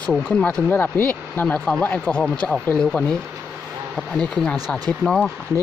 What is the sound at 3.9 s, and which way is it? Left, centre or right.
Speech, centre.